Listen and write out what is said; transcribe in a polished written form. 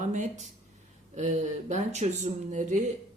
Et. Ben çözümleri